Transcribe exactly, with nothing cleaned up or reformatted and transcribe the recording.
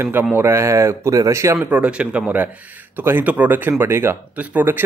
कम हो रहा है, पूरे रशिया में प्रोडक्शन कम हो रहा है, तो कहीं तो प्रोडक्शन बढ़ेगा। तो इस प्रोडक्शन।